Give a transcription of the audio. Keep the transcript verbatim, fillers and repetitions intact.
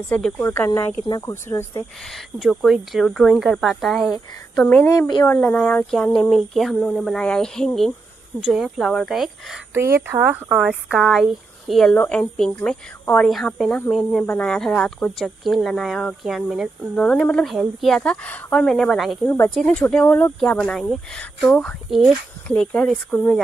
से डेकोर करना है, कितना खूबसूरत से जो कोई ड्राइंग कर पाता है। तो मैंने भी और लनाया और कियान ने मिल के हम लोगों ने बनाया है हैंगिंग जो है फ्लावर का एक। तो ये था sky yellow and pink में। और यहाँ पे ना मैंने बनाया था रात को जग के, लनाया और कियान मैंने दोनों ने मतलब हेल्प किया था और मैंने बनाया, क्योंकि बच्चे इतने छोटे हैं वो लोग क्या बनाएंगे। तो ये लेकर स्कूल में।